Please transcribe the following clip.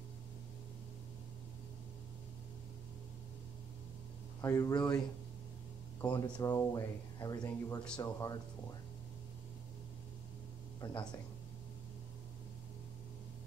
Are you really going to throw away everything you worked so hard for? For nothing?